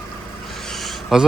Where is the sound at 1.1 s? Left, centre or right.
Centre.